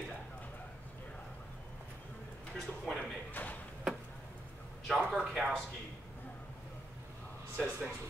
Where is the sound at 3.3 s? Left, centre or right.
Left.